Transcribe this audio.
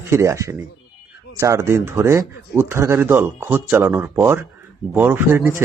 ফিরে আসেনি। 4 দিন ধরে উদ্ধারকারী দল খোঁজ চালানোর পর বরফের নিচে।